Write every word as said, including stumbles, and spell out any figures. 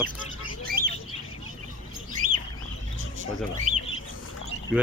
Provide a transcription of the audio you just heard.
Bacanak.